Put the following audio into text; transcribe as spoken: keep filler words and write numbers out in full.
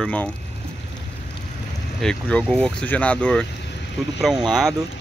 Irmão. Ele jogou o oxigenador tudo para um lado.